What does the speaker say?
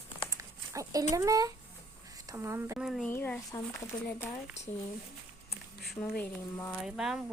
Ay elleme. Üf, tamam, bana neyi versem kabul eder ki? Şunu vereyim bari. Ben bu.